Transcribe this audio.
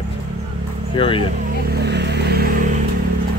Period.